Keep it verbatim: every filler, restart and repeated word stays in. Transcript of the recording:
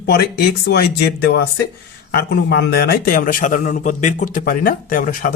পরে x Y Z দেওয়া আছে, আর কোনো মান দেওয়া নাই, তাই আমরা সাধারণ অনুপাত বের করতে পারি না। তাই আমরা সাধারণ।